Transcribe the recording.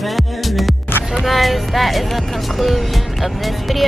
So guys, that is the conclusion of this video.